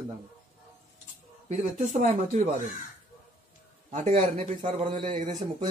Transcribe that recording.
എന്താണ്? ഇത് വ്യത്യസ്തമായ മറ്റൊരു പാതയാണ്. നാട്ടുകാരനെ ഇപ്പം സാർ പറഞ്ഞ പോലെ ഏകദേശം 30.